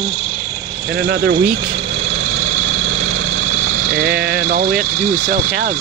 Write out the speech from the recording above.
In another week. And all we have to do is sell calves.